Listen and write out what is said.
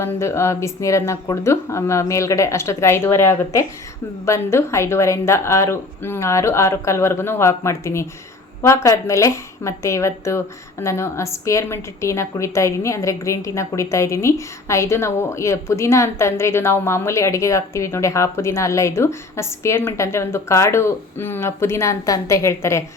ಒಂದು ಬಿಸಿನೀರನ್ನು ಕುಡಿದು ಮೇಲ್ಗಡೆ ಅಷ್ಟೊತ್ತಿಗೆ 5:30 ಆಗುತ್ತೆ. ಬಂದು 5:30ಯಿಂದ 6, 6, 6:15ವರೆಗೂ ವಾಕ್ ಮಾಡ್ತೀನಿ. ವಾಕ್ ಆದಮೇಲೆ ಮತ್ತು ಇವತ್ತು ನಾನು ಸ್ಪಿಯರ್ಮಿಂಟ್ ಟೀನ ಕುಡಿತಾ ಇದ್ದೀನಿ, ಅಂದರೆ ಗ್ರೀನ್ ಟೀನ ಕುಡಿತಾ ಇದ್ದೀನಿ. ಇದು ನಾವು ಪುದೀನ ಅಂತಂದರೆ ಇದು ನಾವು ಮಾಮೂಲಿ ಅಡುಗೆಗೆ ಹಾಕ್ತೀವಿ ನೋಡಿ, ಆ ಪುದೀನ ಅಲ್ಲ ಇದು. ಸ್ಪಿಯರ್ಮಿಂಟ್ ಅಂದರೆ ಒಂದು ಕಾಡು ಪುದೀನ ಅಂತ ಹೇಳ್ತಾರೆ.